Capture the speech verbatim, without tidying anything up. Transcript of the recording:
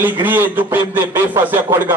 Alegria do P M D B fazer a coligação.